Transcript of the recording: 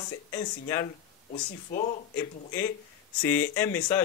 C'est un signal aussi fort et pour eux, c'est un message.